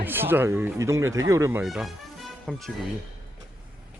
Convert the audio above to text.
진짜 이 동네 되게 오랜만이다. 참치구이.